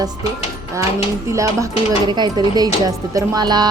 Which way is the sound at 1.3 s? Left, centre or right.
Centre.